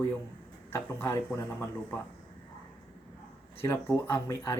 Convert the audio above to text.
Yung tatlong hari po na laman lupa. Sila po ang may-ari.